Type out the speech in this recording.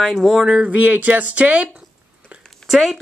Warner VHS tape.